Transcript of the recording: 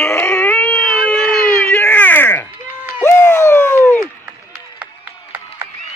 Yeah! Woo!